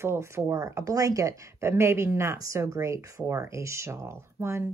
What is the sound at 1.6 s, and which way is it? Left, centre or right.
A woman's voice, right.